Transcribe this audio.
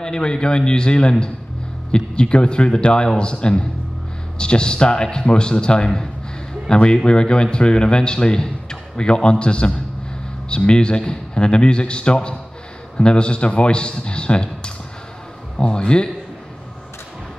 Anywhere you go in New Zealand, you go through the dials and it's just static most of the time. And we were going through, and eventually we got onto some music, and then the music stopped, and there was just a voice that just said, "Oh yeah."